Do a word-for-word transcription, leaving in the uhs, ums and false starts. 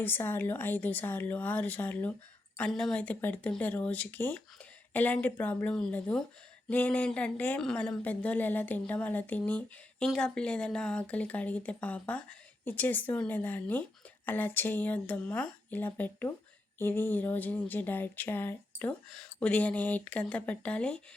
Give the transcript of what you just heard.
సార్లు, ఐదు సార్లు, ఆరు సార్లు అన్నం అయితే పెడుతుంటే రోజుకి ఎలాంటి ప్రాబ్లం ఉండదు. నేనేంటంటే మనం పెద్దోళ్ళు ఎలా తింటామో అలా తిని, ఇంకా పిల్ల ఏదైనా ఆకలికి అడిగితే పాప ఇచ్చేస్తూ ఉండేదాన్ని. అలా చేయొద్దమ్మా, ఇలా పెట్టు, ఇది ఈ రోజు నుంచి డైట్ చార్ట్, ఉదయాన్నే ఎయిట్కి అంతా పెట్టాలి.